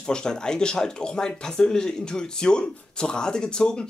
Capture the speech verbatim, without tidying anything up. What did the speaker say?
Verstand eingeschaltet, auch meine persönliche Intuition zur Rate gezogen.